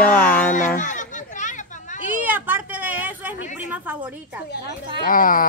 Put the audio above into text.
Joana. Y aparte de eso es mi prima favorita. Ah.